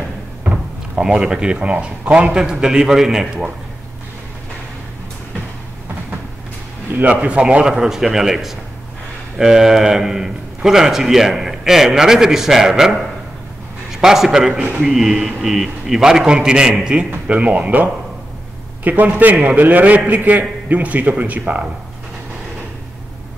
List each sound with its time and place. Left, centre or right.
0.4 s cupboard open or close: right
1.0 s a man's voice: centre
6.9 s a man's voice: right
7.7 s a man's voice: centre
14.0 s a man's voice: centre; by 21.6 s right